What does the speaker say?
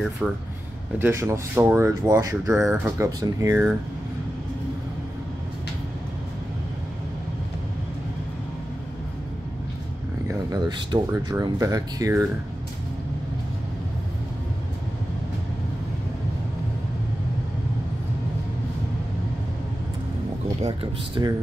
Here for additional storage, washer, dryer hookups in here. I got another storage room back here. And we'll go back upstairs.